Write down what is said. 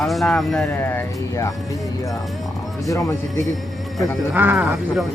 মাওলানা আপনার এই হাফিজুর রহমান সিদ্দিকী। হ্যাঁ, হাফিজুর রহমান।